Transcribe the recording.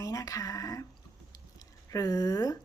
นะคะ หรือ